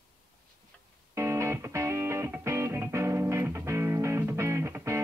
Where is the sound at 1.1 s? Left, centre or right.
Right.